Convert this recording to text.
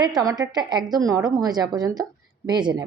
টমেটোটা একদম নরম হয়ে যাওয়া পর্যন্ত ভেজে নেব।